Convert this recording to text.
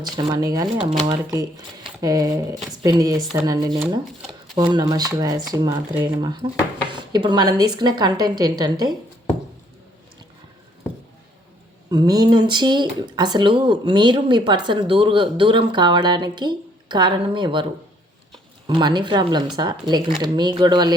వచ్చిన మనీ కానీ అమ్మవారికి స్పెండ్ చేస్తానండి నేను. ఓం నమ శివాయ, శ్రీ మాత్రే నమః. ఇప్పుడు మనం తీసుకునే కంటెంట్ ఏంటంటే, మీ నుంచి అసలు మీరు మీ పర్సన్ దూరం కావడానికి కారణం ఎవరు? మనీ ప్రాబ్లమ్సా, లేకుంటే మీ గొడవలు?